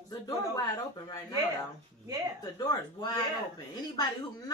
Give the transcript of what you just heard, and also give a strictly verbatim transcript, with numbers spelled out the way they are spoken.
The door wide open right now, Yeah. though. Yeah. The door is wide Yeah. open. Anybody who